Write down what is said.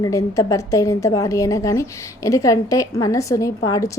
ఎంత భర్త అయినా ఎంత భార్య అయినా కానీ, ఎందుకంటే మనసుని పాడు.